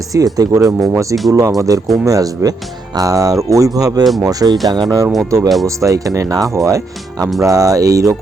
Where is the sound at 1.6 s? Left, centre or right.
Right.